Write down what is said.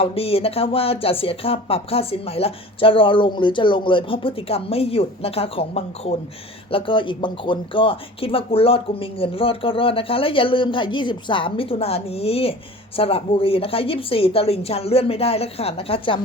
าวดีนะคะว่าจะเสียค่าปรับค่าสินไหมแล้วจะรอลงหรือจะลงเลยเพราะพฤติกรรมไม่หยุดนะคะของบางคน แล้วก็อีกบางคนก็คิดว่ากูรอดกูมีเงินรอดก็รอดนะคะ และอย่าลืมค่ะ 23 มิถุนายนนี้สระบุรีนะคะ 24 ตลิ่งชันเลื่อนไม่ได้แล้วค่ะนะคะจำ